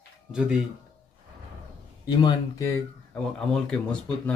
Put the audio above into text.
যদি ইমানকে এবং আমলকে মজবুত না।